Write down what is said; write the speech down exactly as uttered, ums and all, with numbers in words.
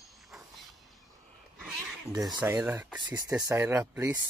The Saira, Sister Saira, please.